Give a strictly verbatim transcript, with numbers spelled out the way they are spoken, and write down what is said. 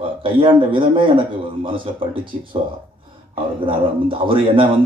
கையாண்ட விதமே எனக்கு ஒரு மனசில் பட்டுச்சு. ஸோ அவருக்கு நான் வந்து அவர் என்ன வந்து.